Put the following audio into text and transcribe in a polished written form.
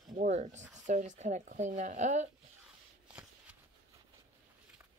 words. So just kind of clean that up.